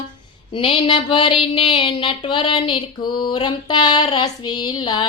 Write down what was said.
નેન ભરીને નટવર નિરખું રમતા રસવીલા.